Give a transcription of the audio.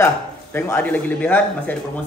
Tengok ada lagi lebihan, masih ada promosi.